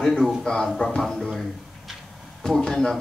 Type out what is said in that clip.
ฤดูกาลประพันธ์โดย ผู้ใช้นาม